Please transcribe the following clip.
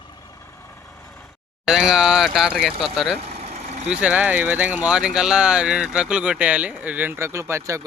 ఈ విధంగా ట్రాక్టర్కి వేసుకొస్తారు. చూసారా, ఈ విధంగా మార్నింగ్ కల్లా 2 ట్రక్కులు కొట్టేయాలి. 2 ట్రక్కులు పచ్చాకు.